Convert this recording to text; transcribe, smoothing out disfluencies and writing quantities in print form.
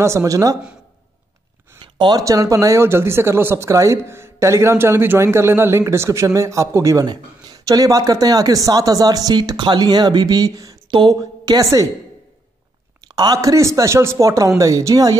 समझना। और चैनल पर नए हो जल्दी से कर लो subscribe, Telegram channel भी ज्वाइन कर लेना, लिंक डिस्क्रिप्शन में आपको गिवन है। चलिए बात करते हैं, आखिर 7000 सीट खाली हैं अभी भी, तो कैसे आखिरी special spot round है ये। जी हाँ, ये।